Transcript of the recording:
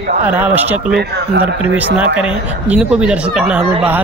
अनावश्यक लोग अंदर प्रवेश ना करें, जिनको भी दर्शन करना है वो बाहर।